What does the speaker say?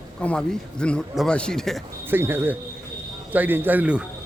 ကောင်းပါပြီ။ဦးဇင်းတို့လောဘရှိတဲ့စိတ်နဲ့ပဲကြိုက်တယ်ကြိုက်တယ်လို့။